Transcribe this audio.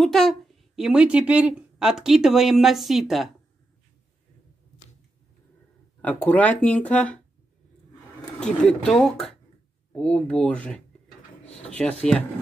И мы теперь откидываем на сито. Аккуратненько. Кипяток. О боже. Сейчас я.